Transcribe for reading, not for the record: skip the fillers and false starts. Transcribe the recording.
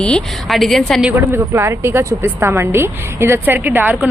ఆ డిజైన్స్ అన్ని కూడా మీకు క్లారిటీగా చూపిస్తామండి. ఇది వచ్చేసరికి డార్క్.